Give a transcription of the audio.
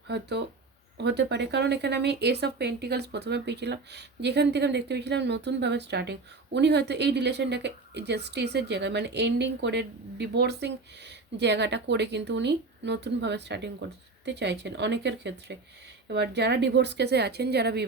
হয়তো হতে পারে, কারণ এখানে আমি S of pentacles প্রথমে পেয়েছিলাম, যেখান থেকে আমি দেখতে পেয়েছিলাম নতুনভাবে স্টার্টিং। উনি হয়তো এই রিলেশনটাকে জাস্টিসের জায়গায়, মানে এন্ডিং করে, ডিভোর্সিং জায়গাটা করে কিন্তু উনি নতুনভাবে স্টার্টিং করতে চাইছেন অনেকের ক্ষেত্রে। এবার যারা ডিভোর্স কেসে আছেন, যারা